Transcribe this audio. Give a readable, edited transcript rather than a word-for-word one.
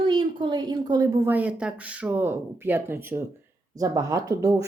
Ну, інколи буває так, що у п'ятницю забагато довше.